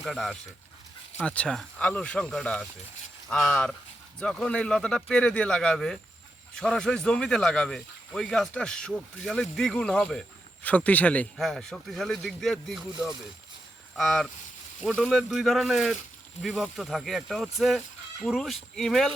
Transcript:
সংখ্যাটা আসে। আচ্ছা। আলুর সংখ্যাটা আসে। আর যখন এই লতাটা পেরে দিয়ে লাগাবে, সরাসরি জমিতে লাগাবে, ওই গাছটা শক্তিশালী দ্বিগুণ হবে। শক্তিশালী। হ্যাঁ, শক্তিশালী দিক দিয়ে দ্বিগুণ হবে। আর পটলের দুই ধরনের বিভক্ত থাকে, একটা হচ্ছে পুরুষ ইমেল।